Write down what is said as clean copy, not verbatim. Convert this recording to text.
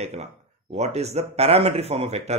கேட்கலாம். What is the parametric form of vector?